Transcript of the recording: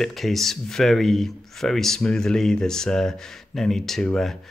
Slipcase very, very smoothly. There's no need to